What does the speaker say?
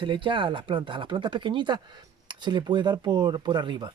Se le echa a las plantas pequeñitas se le puede dar por arriba.